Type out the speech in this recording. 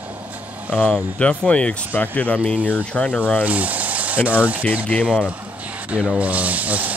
Definitely expected. I mean, you're trying to run an arcade game on a, you know, a